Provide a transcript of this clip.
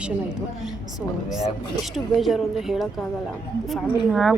ಆಯಿತು. ಸೊ ಎಷ್ಟು ಬೇಜಾರು ಅಂದರೆ ಹೇಳೋಕ್ಕಾಗಲ್ಲ. ಫ್ಯಾಮಿಲಿ.